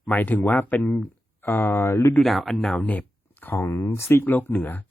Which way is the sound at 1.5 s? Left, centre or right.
Left.